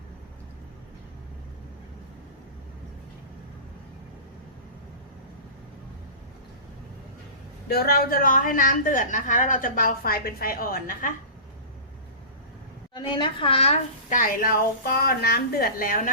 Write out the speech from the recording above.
เดี๋ยวเราจะรอให้น้ำเดือดนะคะ แล้วเราจะเบาไฟเป็นไฟอ่อนนะคะ ตอนนี้นะคะ ไก่เราก็น้ำเดือดแล้วนะ